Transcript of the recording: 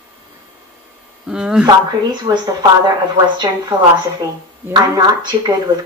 Socrates was the father of Western philosophy. Yeah. I'm not too good with